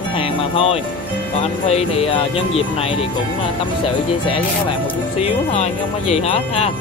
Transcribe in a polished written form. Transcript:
Hàng mà thôi. Còn anh Phi thì nhân dịp này thì cũng tâm sự chia sẻ với các bạn một chút xíu thôi, không có gì hết ha.